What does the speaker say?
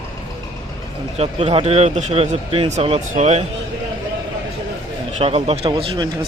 চাঁদপুর হাটির উদ্দেশ্যে রয়েছে প্রিন্স আওলাদ 6, সকাল 10টা 25 মিনিটে।